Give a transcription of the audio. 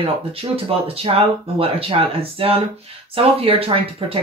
Out the truth about the child and what a child has done. Some of you are trying to protect.